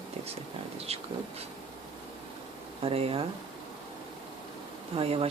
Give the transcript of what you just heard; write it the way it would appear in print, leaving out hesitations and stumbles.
Tek seferde çıkıp araya daha yavaş.